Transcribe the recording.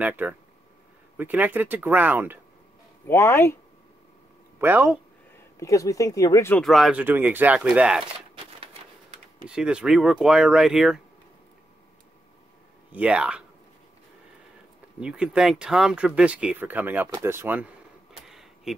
Connector. We connected it to ground. Why? Well, because we think the original drives are doing exactly that. You see this rework wire right here? Yeah. You can thank Tom Trebisky for coming up with this one. He